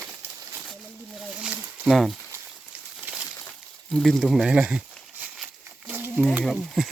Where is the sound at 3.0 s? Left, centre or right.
Right.